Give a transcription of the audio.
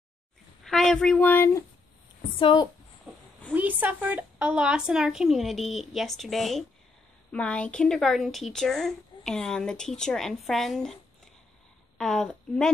Hi everyone. So we suffered a loss in our community yesterday. My kindergarten teacher and the teacher and friend of many.